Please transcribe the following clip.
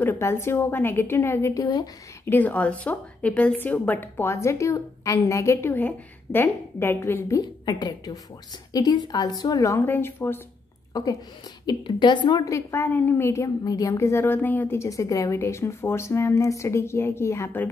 Repulsive होगा, negative negative है, it is also repulsive, but positive and negative है, then that will be attractive force. It is also long range force. Okay, it does not require any medium, medium की जरूरत नहीं होती। जैसे gravitational force में हमने study किया है कि यहाँ पर।